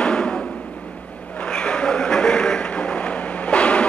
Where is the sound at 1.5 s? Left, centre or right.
Left.